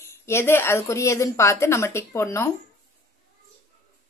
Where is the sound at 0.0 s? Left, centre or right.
Centre.